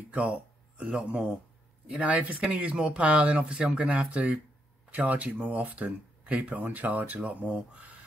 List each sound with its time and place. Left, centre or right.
0.1 s speech: right